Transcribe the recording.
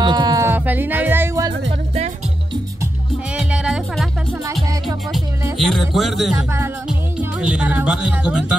Feliz Navidad igual para usted. Le agradezco a las personas que han hecho posible y recuerden para los niños, que le valen los comentarios.